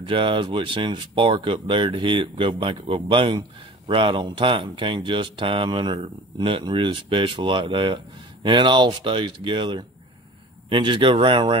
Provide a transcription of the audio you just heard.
Energize, which sends a spark up there to hit it, go back, go boom, right on time. Can't just timing or nothing really special like that. And it all stays together and just goes round, round.